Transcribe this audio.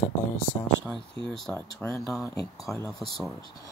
The other sound shark figures like Pteranodon and Cryolophosaurus.